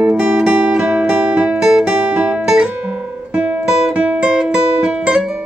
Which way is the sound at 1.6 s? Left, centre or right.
Centre.